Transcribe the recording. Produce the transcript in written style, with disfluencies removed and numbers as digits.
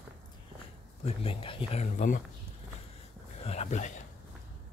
Pues venga, y ahora nos vamos a la playa.